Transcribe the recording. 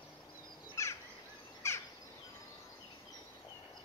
(no speech)